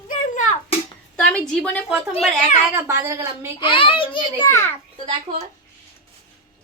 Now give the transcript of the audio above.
তো আমি জীবনে প্রথমবার একা একা বাজার গেলাম মেয়েকে হাজবেন্ডকে রেখে। তো দেখো।